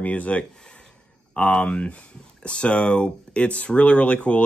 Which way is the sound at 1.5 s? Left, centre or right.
Left.